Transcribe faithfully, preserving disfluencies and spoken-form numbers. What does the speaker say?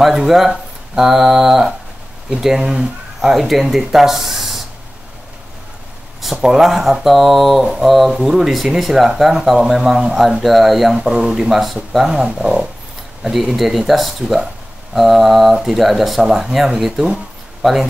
Juga uh, ident, uh, identitas sekolah atau uh, guru di sini silahkan kalau memang ada yang perlu dimasukkan atau di identitas juga uh, tidak ada salahnya begitu. Paling.